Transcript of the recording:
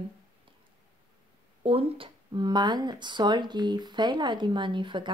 Und man soll die Fehler, die man in